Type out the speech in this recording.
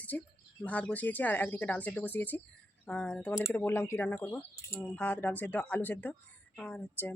ভাত বসিয়েছি আর একদিকে ডাল সেদ্ধ বসিয়েছি। আর তোমাদেরকে তো বললাম কি রান্না করবো, ভাত, ডাল সেদ্ধ, আলু সেদ্ধ আর হচ্ছে।